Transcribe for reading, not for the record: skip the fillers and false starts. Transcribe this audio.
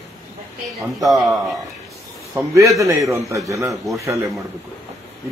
ಅಂತ ಸಂವೇದನೆ ಇರುವಂತ ಜನ ಗೋಶಾಲೆ ಮಾಡಬೇಕು.